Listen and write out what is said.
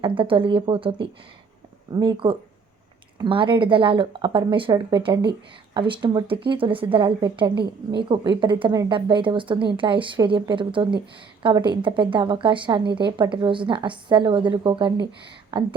అంతా తొలగిపోతుంది. మీకు మారేడు దళాలు ఆ పరమేశ్వరుడికి పెట్టండి, ఆ విష్ణుమూర్తికి తులసి దళాలు పెట్టండి. మీకు విపరీతమైన డబ్బు అయితే వస్తుంది, ఇంట్లో ఐశ్వర్యం పెరుగుతుంది. కాబట్టి ఇంత పెద్ద అవకాశాన్ని రేపటి రోజున అస్సలు వదులుకోకండి. అంతే.